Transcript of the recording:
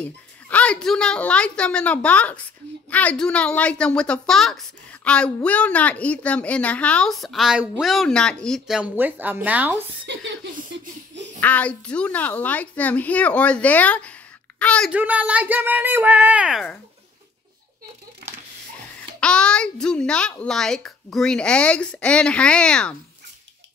I do not like them in a box. I do not like them with a fox. I will not eat them in a house. I will not eat them with a mouse. I do not like them here or there. I do not like them anywhere. I do not like green eggs and ham.